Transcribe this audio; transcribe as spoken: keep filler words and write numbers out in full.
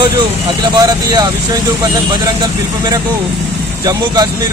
రోజు అఖిల భారతీయ విశ్వ హిందూ పరిషత్ బజరంగ్ దళ్ పిలుపు మేరకు జమ్మూ కాశ్మీర్.